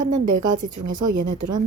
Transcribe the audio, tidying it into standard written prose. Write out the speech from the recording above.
찾는 네 가지 중에서 얘네들은.